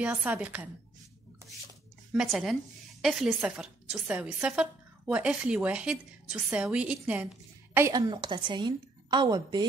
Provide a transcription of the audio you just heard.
بها سابقا. مثلا f لصفر تساوي 0 و f لواحد تساوي 2، أي النقطتين A و B.